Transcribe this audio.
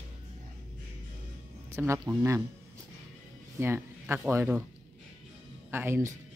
สำหรับห้องน้ำ Ja, 8 Euro. Ein.